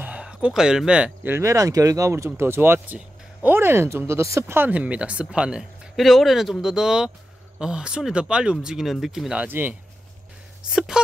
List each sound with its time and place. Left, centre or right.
0.0 s a sound: right
0.5 s speech: centre
1.4 s speech: right
2.4 s speech: right
4.6 s speech: right
5.9 s speech: centre
9.0 s speech: centre
9.5 s speech: right
10.7 s speech: centre